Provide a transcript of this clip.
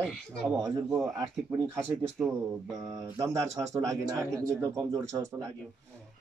अब हजुरको आर्थिक पनि खासै त्यस्तो दमदार छ जस्तो लागेन, आर्थिक पनि एकदम कमजोर छ जस्तो लाग्यो।